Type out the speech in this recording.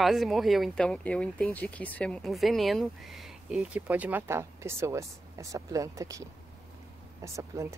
Quase morreu, então eu entendi que isso é um veneno e que pode matar pessoas, essa planta aqui. Essa planta.